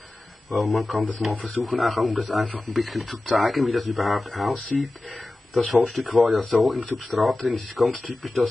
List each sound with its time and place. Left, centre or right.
0.5 s speech: centre
6.1 s speech: centre
6.5 s speech: centre